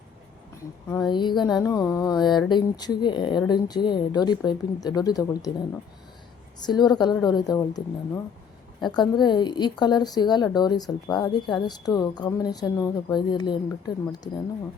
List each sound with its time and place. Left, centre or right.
0.9 s a woman's voice: centre
6.7 s a woman's voice: centre